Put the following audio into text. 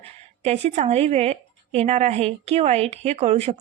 त्याची चांगली वेळ येणार आहे की वाईट हे कळू शकतं.